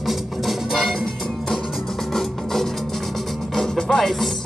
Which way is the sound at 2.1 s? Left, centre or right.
Centre.